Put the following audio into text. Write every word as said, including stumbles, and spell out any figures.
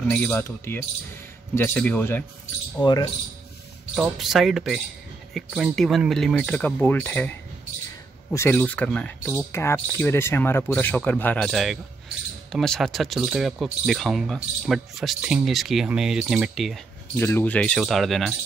करने की बात होती है, जैसे भी हो जाए। और टॉप साइड पे एक इक्कीस मिलीमीटर का बोल्ट है, उसे लूज़ करना है, तो वो कैप की वजह से हमारा पूरा शॉकर बाहर आ जाएगा। तो मैं साथ साथ चलते हुए आपको दिखाऊंगा, but first thing इसकी हमें जितनी मिट्टी है जो लूज़ है इसे उतार देना है।